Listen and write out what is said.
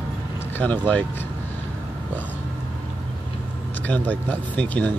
It's kind of like, well, it's kind of like not thinking on